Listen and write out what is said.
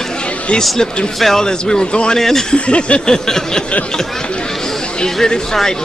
He slipped and fell as we were going in. He was really frightened.